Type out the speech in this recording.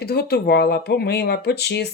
Підготувала, помила, почистила.